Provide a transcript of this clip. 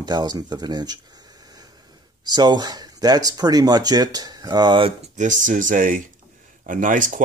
Thousandth of an inch. So that's pretty much it. This is a nice